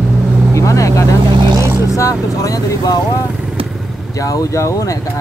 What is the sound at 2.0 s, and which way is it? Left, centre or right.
Speech, left.